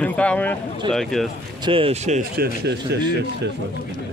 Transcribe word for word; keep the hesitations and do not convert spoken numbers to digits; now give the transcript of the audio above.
Pamiętamy. Tak jest. Cześć, cześć, cześć, cześć, cześć, cześć, cześć.